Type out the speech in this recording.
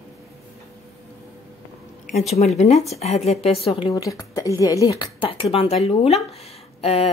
هانتوما البنات هاد l'épaisseur اللي عليه قطعت الباندا الأولى.